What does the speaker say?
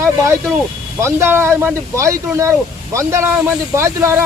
బాధితులు వందలాది మంది బాధితులు ఉన్నారు. వందలాది మంది బాధితులారా.